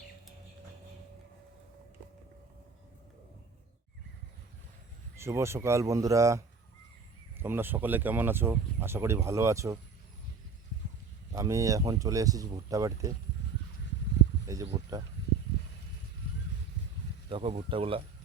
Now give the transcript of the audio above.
শুভ সকাল বন্ধুরা, তোমরা সকলে কেমন আছো? আশা করি ভালো আছো। আমি এখন চলে এসেছি ভুট্টা বাড়িতে। এই যে ভুট্টা, দেখো ভুট্টাগুলা।